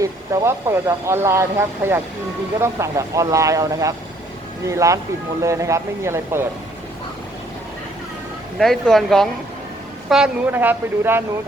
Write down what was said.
แต่ว่าเปิดแบบออนไลน์นะครับใครอยากกินจริงก็ต้องสั่งแบบออนไลน์เอานะครับ นี่ร้านปิดหมดเลยนะครับ ไม่มีอะไรเปิด ในส่วนของ ฝั่งนู้นนะครับ ไปดูด้านนู้น